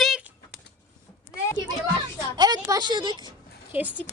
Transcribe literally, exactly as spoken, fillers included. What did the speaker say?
Ve iki bir başla. Evet, başladık. Kestik.